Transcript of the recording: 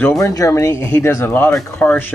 He's over in Germany and he does a lot of car shows.